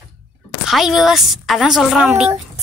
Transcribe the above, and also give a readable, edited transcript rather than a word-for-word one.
Hi viewers, அதான் சொல்கிறான் அப்படி.